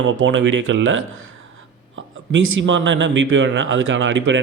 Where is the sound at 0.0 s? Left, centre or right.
Right.